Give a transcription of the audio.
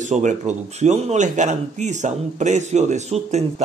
Sobreproducción no les garantiza un precio de sustentabilidad.